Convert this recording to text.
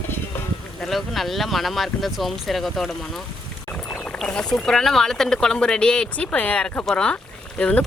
அந்த அளவுக்கு நல்ல மணமாக இருக்குது இந்த சோம்பு சீரகத்தோட மணம். பாருங்க, சூப்பரான வாழைத்தண்டு குழம்பு ரெடி ஆயிடுச்சு. இப்போ இறக்க போகிறோம். இது வந்து